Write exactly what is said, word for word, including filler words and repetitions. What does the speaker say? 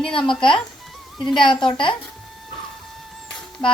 ഇനി നമുക്ക് ഇതിന്റെ അകത്തോട്ട്.